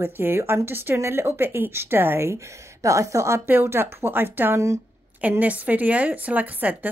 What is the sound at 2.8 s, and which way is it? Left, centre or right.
Speech, right.